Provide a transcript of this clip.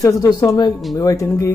तरह से दोस्तों हमें MIUI 10 की।